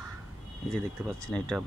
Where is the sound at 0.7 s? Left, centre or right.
Centre.